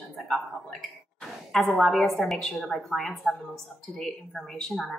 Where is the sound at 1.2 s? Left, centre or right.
Centre.